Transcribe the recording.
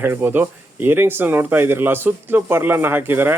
ಹೇಳ್ಬೋದು. ಇಯರಿಂಗ್ಸ್ ನೋಡ್ತಾ ಇದ್ದೀರಲ್ಲ, ಸುತ್ತಲೂ ಪರ್ಲನ್ನು ಹಾಕಿದ್ದಾರೆ.